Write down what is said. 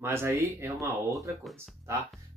Mas aí é uma outra coisa, tá?